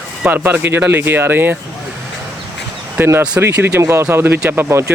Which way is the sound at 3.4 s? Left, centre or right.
Right.